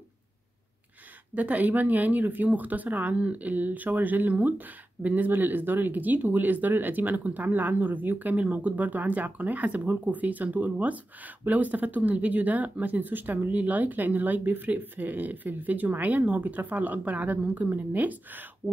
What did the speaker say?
ده تقريبا يعني review مختصر عن ال shower gel مود بالنسبة للاصدار الجديد، والاصدار القديم أنا كنت عامله عنه review كامل موجود برضو عندي على القناة، هسيبه لكم في صندوق الوصف. ولو استفدتوا من الفيديو ده ما تنسوش تعملوا لي like، لأن ال like بيفرق في الفيديو معايا ان هو بيترفع لأكبر عدد ممكن من الناس.